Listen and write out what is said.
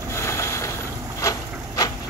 (no speech)